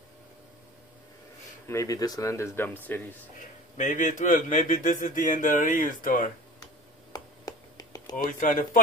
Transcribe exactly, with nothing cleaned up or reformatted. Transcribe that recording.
Maybe this will end his dumb series. Maybe it will. Maybe this is the end of Ryu's tour. Oh, he's trying to fight.